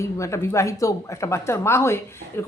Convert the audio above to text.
একটা বিবাহিত একটা বাচ্চার মা হয়ে এরকম।